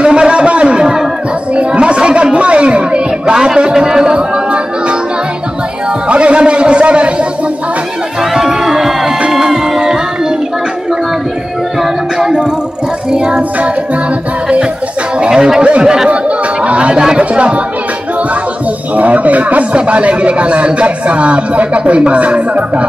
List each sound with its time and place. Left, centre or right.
0.0 s a sound: right
1.5 s chatter: right
3.3 s speech: right
6.0 s a man's voice: right
8.2 s music: centre
12.2 s music: centre
13.1 s child singing: right
15.1 s a sound: right
15.8 s speech: centre
16.1 s chatter: right
17.2 s speech: right
18.9 s speech: right